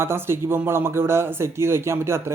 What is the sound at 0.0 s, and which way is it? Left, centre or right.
Speech, right.